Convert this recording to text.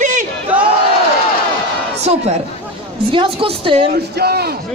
Super. W związku z tym.